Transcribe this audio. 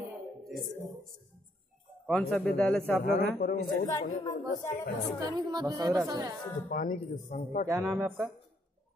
कौन सा विद्यालय से आप लोग हैं? बसौरा से। पानी की जो संकट। क्या नाम है आपका?